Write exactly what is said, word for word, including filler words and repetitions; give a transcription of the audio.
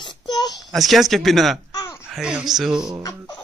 आज क्या क्या पिना? हाय अफसोस।